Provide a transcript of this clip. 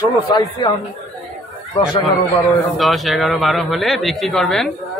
16 চাইছি আমি, 10 11 12। 10 11 12 হলে বিক্রি করবেন।